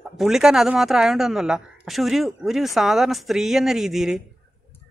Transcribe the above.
പുള്ളിക്കാരൻ അത് മാത്രം ആയതുകൊണ്ടൊന്നുമല്ല, പക്ഷെ ഒരു സാധാരണ സ്ത്രീ എന്ന രീതിയിൽ.